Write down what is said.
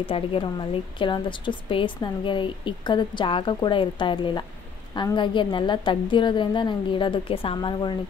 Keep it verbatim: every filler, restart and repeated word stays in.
ಅಡುಗೆ ರೂಮಲ್ಲಿ ಕೆಲವೊಂದಷ್ಟು ಸ್ಪೇಸ್ ನನಗೆ ಇಕ್ಕೋದಕ್ಕೆ ಜಾಗ ಕೂಡ ಇರ್ತಾ ಇರಲಿಲ್ಲ. ಹಂಗಾಗಿ ಅದನ್ನೆಲ್ಲ ತೆಗ್ದಿರೋದ್ರಿಂದ ನನಗೆ ಇಡೋದಕ್ಕೆ ಸಾಮಾನುಗಳ್ನ.